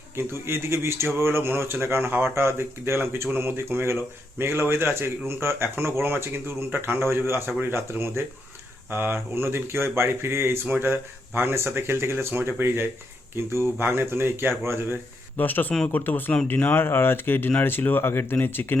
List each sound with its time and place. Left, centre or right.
0.2 s speech: right
10.8 s speech: right
15.4 s speech: left